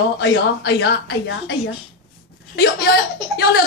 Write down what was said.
哎呀，哎呀，哎呀，哎呀，哎呦，要。